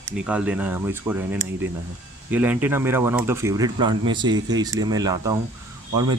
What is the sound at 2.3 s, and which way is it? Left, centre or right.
Speech, centre.